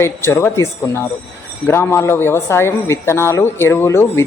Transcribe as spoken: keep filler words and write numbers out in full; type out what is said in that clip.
చొరవ తీసుకున్నారు. గ్రామాల్లో వ్యవసాయం, విత్తనాలు, ఎరువులు.